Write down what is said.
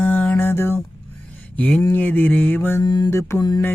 ஆனதோ, என் எதிரே வந்து புன்ன.